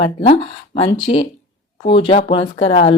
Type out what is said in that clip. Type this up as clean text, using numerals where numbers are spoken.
పట్ల మంచి పూజ పునస్కారాలు.